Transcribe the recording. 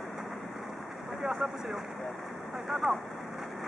Okay, I'll start pushing you. Time out.